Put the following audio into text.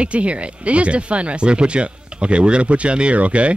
Like to hear it. It's just a fun recipe. We're gonna put you. Okay, we're gonna put you on the air. Okay.